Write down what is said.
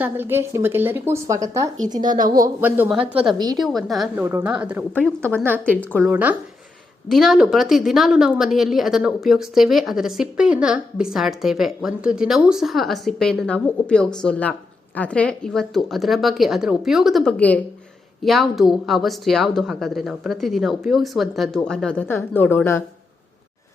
ಚಾನಲ್ಗೆ ನಿಮಗೆಲ್ಲರಿಗೂ ಸ್ವಾಗತ. ಈ ದಿನ ನಾವು ಒಂದು ಮಹತ್ವದ ವಿಡಿಯೋವನ್ನು ನೋಡೋಣ, ಅದರ ಉಪಯುಕ್ತವನ್ನು ತಿಳಿದುಕೊಳ್ಳೋಣ. ಪ್ರತಿ ದಿನಾಲು ನಾವು ಮನೆಯಲ್ಲಿ ಅದನ್ನು ಉಪಯೋಗಿಸ್ತೇವೆ, ಅದರ ಸಿಪ್ಪೆಯನ್ನು ಬಿಸಾಡ್ತೇವೆ. ಒಂದು ದಿನವೂ ಸಹ ಆ ಸಿಪ್ಪೆಯನ್ನು ನಾವು ಉಪಯೋಗಿಸೋಲ್ಲ. ಆದರೆ ಇವತ್ತು ಅದರ ಬಗ್ಗೆ, ಅದರ ಉಪಯೋಗದ ಬಗ್ಗೆ, ಯಾವುದು ಆ ವಸ್ತು, ಯಾವುದು ಹಾಗಾದರೆ ನಾವು ಪ್ರತಿದಿನ ಉಪಯೋಗಿಸುವಂಥದ್ದು ಅನ್ನೋದನ್ನು ನೋಡೋಣ.